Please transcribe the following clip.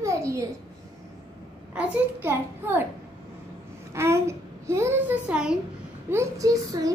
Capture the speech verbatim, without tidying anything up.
Barrier as it can hurt. And here is a sign which is showing.